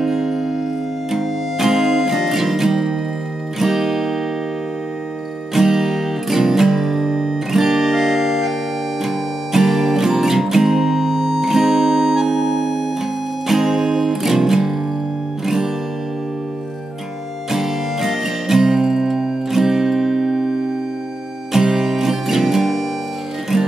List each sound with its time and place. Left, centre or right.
0.0 s music: centre
5.5 s music: centre
11.1 s music: centre
15.4 s guitar: centre
17.5 s music: centre